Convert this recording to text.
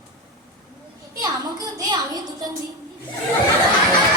এই আমাকেও দে, আমিও দুটান দিই।